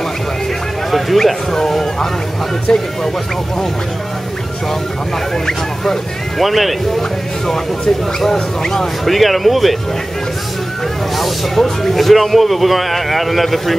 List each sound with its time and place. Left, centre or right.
0.9 s speech: centre
2.7 s speech: centre
5.5 s speech: centre
7.0 s speech: centre
9.0 s speech: centre
11.1 s speech: centre